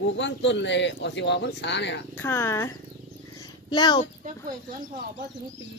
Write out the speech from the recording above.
ปลูกว่างต้นไอ้ออกสิออกพรรษาเนี่ยล่ะ ค่ะ แล้ว แต่กล้วยสวนพ่อบ่ถึงปี